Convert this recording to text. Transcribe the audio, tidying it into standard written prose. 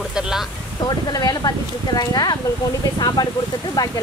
கொடுத்துடலாம். தோட்டத்தில் வேலை பார்த்துட்டு இருக்கிறாங்க, அவங்களுக்கு கொண்டு போய் சாப்பாடு கொடுத்துட்டு பாக்கி.